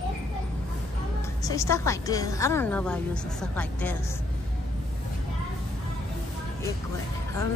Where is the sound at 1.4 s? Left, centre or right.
Centre.